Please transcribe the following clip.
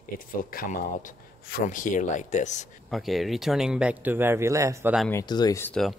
It will come out from here like this. Okay, returning back to where we left, what I'm going to do is to